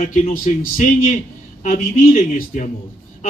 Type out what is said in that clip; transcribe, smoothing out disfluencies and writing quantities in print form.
Que nos enseñe a vivir en este amor.